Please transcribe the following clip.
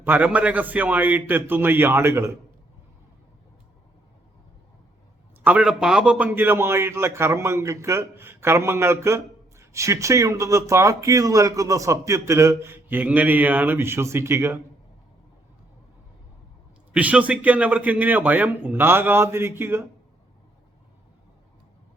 പരമരഹസ്യമായിട്ട് എത്തുന്ന ഈ ആളുകൾ അവരുടെ പാപപങ്കിലമായിട്ടുള്ള കർമ്മങ്ങൾക്ക് ശിക്ഷയുണ്ടെന്ന് താക്കീത് നൽകുന്ന സത്യത്തിൽ എങ്ങനെയാണ് വിശ്വസിക്കുക? വിശ്വസിക്കാൻ അവർക്ക് എങ്ങനെയാ ഭയം ഉണ്ടാകാതിരിക്കുക?